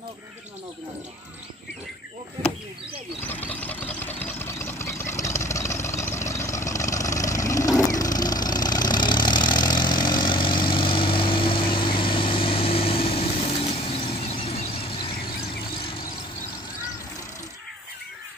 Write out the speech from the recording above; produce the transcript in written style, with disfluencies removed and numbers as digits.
नौकरियां कितना नौकरियां।